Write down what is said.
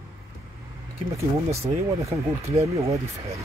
كما كيقول الناس دغيا، وأنا كنقول كلامي وغادي في حالي.